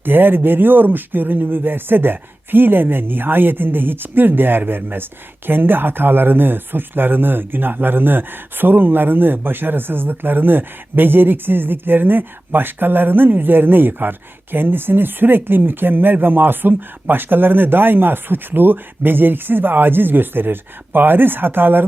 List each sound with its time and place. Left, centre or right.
0.0 s speech: right